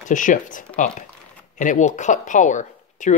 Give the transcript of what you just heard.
to shift up, and it will cut power through